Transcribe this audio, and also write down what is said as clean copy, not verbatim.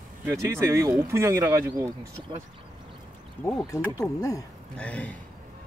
내가 체이서 여기가 오픈형이라 가지고 쑥 빠져. 뭐 견적도 없네. 에이.